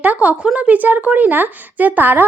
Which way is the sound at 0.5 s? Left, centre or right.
Right.